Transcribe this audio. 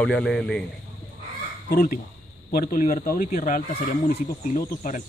Al ELN. Por último, Puerto Libertador y Tierralta serían municipios pilotos para el